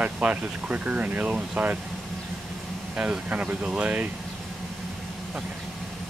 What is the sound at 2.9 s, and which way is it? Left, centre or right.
Speech, right.